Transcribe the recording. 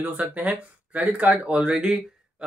हो सकते हैं। Credit card already